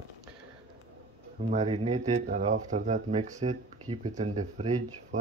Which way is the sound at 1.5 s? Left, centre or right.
Right.